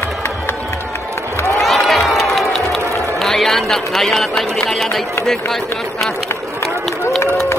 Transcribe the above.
内野安打、内野安打、タイムリー内野安打、1点返しました。